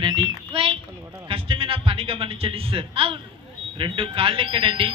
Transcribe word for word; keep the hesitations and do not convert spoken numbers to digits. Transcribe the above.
కష్టమైన పని గమనించండి సార్. అవును. రెండు కాళ్ళు ఎక్కడండి?